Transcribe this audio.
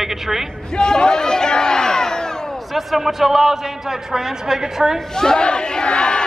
Bigotry. Shut it down! System which allows anti-trans bigotry. Shut it down!